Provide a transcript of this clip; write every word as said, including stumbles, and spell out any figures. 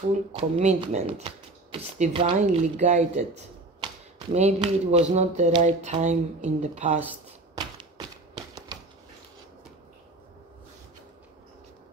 Full commitment. It's divinely guided. Maybe it was not the right time in the past.